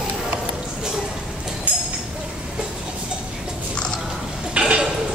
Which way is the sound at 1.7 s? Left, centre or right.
Right.